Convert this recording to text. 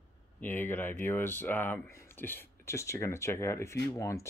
Yeah, g'day viewers. Just going to check out if you want.